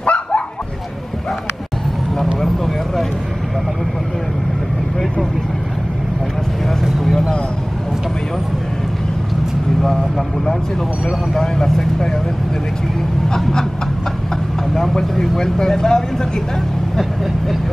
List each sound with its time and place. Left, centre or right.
0.0 s bow-wow: left
2.4 s vehicle: centre
7.1 s vehicle: centre
9.8 s vehicle: centre
13.3 s a sound: left
15.1 s vehicle: centre